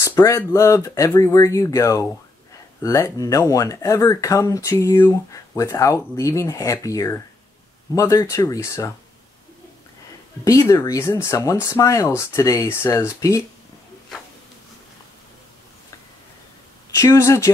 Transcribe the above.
Spread love everywhere you go. Let no one ever come to you without leaving happier. Mother Teresa. Be the reason someone smiles today, says Pete. Choose a